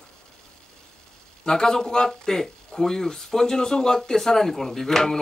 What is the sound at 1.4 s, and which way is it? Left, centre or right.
Speech, centre.